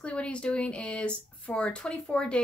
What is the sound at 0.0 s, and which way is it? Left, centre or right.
A woman's voice, centre.